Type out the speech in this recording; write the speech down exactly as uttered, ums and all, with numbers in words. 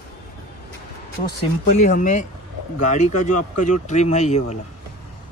तो सिंपली हमें गाड़ी का जो आपका जो ट्रिम है ये वाला।